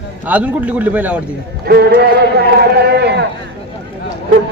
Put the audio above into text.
अजून कुठली कुठली बैल आवडती?